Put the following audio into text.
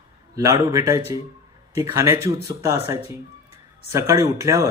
लाडू भेटायचे, ती खाण्याची उत्सुकता असायची. सकाळी उठल्यावर.